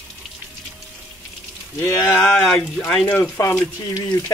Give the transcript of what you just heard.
Yeah, I know from the TV you